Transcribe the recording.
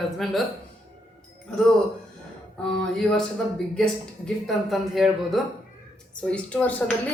Husband. ಅದು ಈ ವರ್ಷದ ಬಿಗ್ಗೆಸ್ಟ್ ಗಿಫ್ಟ್ ಅಂತಂದು ಹೇಳ್ಬೋದು. ಸೊ ಇಷ್ಟು ವರ್ಷದಲ್ಲಿ.